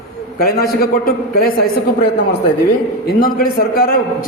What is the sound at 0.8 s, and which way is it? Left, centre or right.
Speech, left.